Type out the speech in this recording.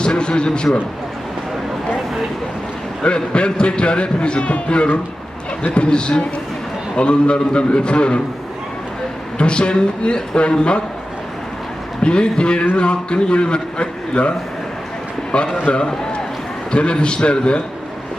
Senin söyleyeceğim bir şey var mı? Evet, ben tekrar hepinizi kutluyorum. Hepinizin alınlarından öpüyorum. Düzenli olmak, biri diğerinin hakkını yememek kaydıyla arada, teneffüslerde.